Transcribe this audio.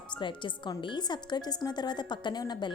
Subscribe చేసుకోండి. Subscribe చేసుకున్న తర్వాత పక్కనే ఉన్న బెల్